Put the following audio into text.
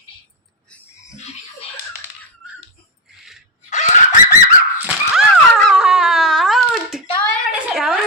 Out. ఎవరు?